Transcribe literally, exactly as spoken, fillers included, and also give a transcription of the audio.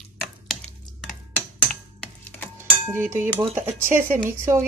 जी। तो ये बहुत अच्छे से मिक्स हो गया।